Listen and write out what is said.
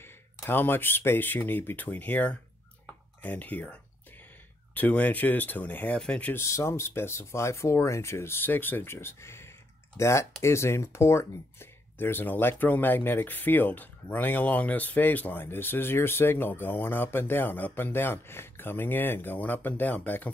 How much space you need between here and here. 2 inches, 2.5 inches, some specify 4 inches, 6 inches. That is important. There's an electromagnetic field running along this phase line. This is your signal going up and down, up and down, coming in, going up and down, back and